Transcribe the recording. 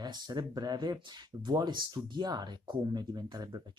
Essere breve vuole studiare come diventare breve.